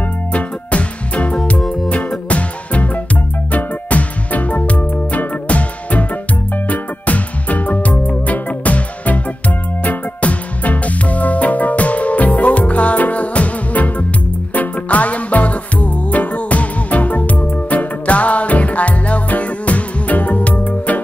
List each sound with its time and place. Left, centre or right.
0.3 s music: left
1.6 s music: centre
1.9 s music: left